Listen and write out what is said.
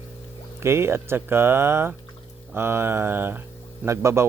Okay, at saka nagbabawas.